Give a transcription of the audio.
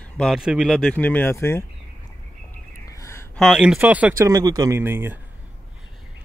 बाहर से विला देखने में ऐसे हैं। हाँ, इंफ्रास्ट्रक्चर में कोई कमी नहीं है।